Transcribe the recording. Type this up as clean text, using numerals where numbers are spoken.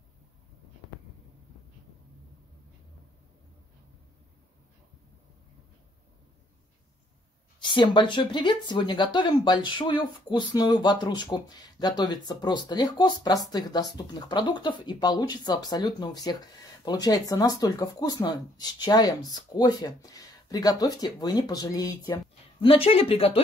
Всем большой привет! Сегодня готовим большую вкусную ватрушку. Готовится просто легко, с простых доступных продуктов и получится абсолютно у всех. Получается настолько вкусно, с чаем, с кофе. Приготовьте, вы не пожалеете. Вначале приготовим